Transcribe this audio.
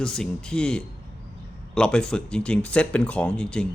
คือสิ่งที่ เราไปฝึกจริงๆ เซตเป็นของจริง